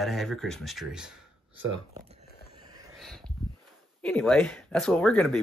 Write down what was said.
Gotta have your Christmas trees. So anyway, that's what we're gonna be